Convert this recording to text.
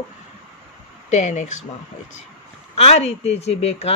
Ten એક્સમાં હોય છે. આ રીતે જે બે.